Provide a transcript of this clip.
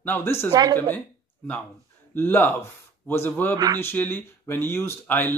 Now this has become a noun. Love was a verb initially. When used, I